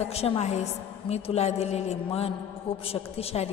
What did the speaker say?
सक्षम आहेस. मी तुला दिलेले मन खूप शक्तिशाली.